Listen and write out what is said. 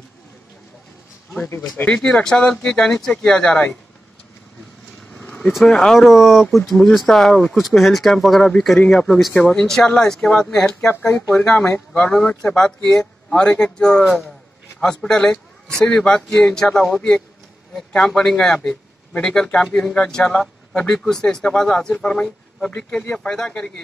बेटी रक्षा दल की जानिब से किया जा रहा है। इसमें और कुछ मुझे कुछ को हेल्थ कैंप वगैरह भी करेंगे आप लोग इसके बाद? इंशाअल्लाह इसके बाद में हेल्थ कैंप का भी प्रोग्राम है। गवर्नमेंट से बात की है और एक एक जो हॉस्पिटल है उससे भी बात की है। इंशाअल्लाह वो भी एक कैंप बनेगा, यहाँ पे मेडिकल कैंप भी होगा। इंशाअल्लाह पब्लिक को उससे इस्तेफादा हासिल फरमाई, पब्लिक के लिए फ़ायदा करेंगे।